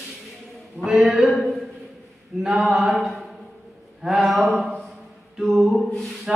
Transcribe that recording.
Will not have to.